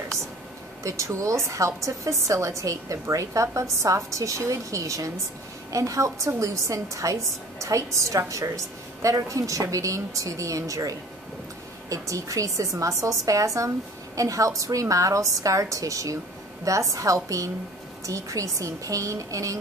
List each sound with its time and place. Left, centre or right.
0.8 s a woman's voice: right